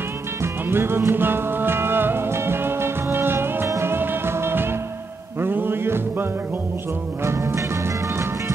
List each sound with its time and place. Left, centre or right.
0.4 s music: right
7.2 s music: right